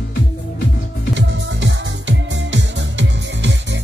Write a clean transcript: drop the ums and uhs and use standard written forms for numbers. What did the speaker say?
(no speech)